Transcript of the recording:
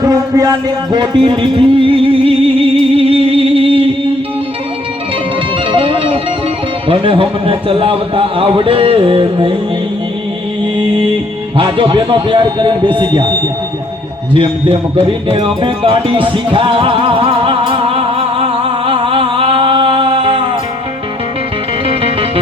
રૂપિયાની ગોડી લીધી અને અમને ચલાવતા આવડે નહીં. હા, જો બેનો તૈયાર કરીને બેસી ગયા. જેમ તેમ કરીને અમે ગાડી શીખા.